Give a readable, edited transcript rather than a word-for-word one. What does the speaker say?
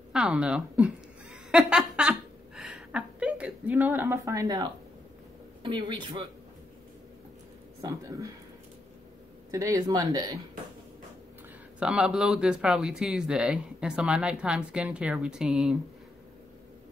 I don't know. I think, you know what? I'm gonna find out. Let me reach for something. Today is Monday. So I'm gonna upload this probably Tuesday. And so my nighttime skincare routine.